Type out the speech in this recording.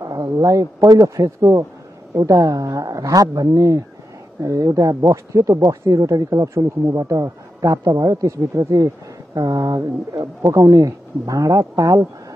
लाई पहिलो फेजको एउटा राहत भन्ने एउटा बक्स थियो, त्यो बक्स चाहिँ रोटरी क्लब सोलुखुम्बुबाट प्राप्त भयो। त्यसभित्र चाहिँ पकाउने भाँडा, ताल।